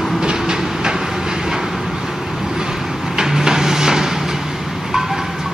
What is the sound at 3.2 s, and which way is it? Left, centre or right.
Wood, centre.